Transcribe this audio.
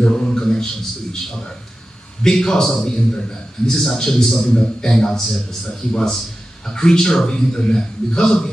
Their own connections to each other because of the internet. And this is actually something that Tengal said, is that he was a creature of the internet. Because of the